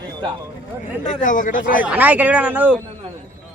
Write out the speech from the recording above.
అన్నా ఇక్కడ కూడా నన్ను.